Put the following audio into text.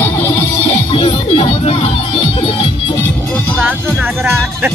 वो सुधांशु नाच रहा है।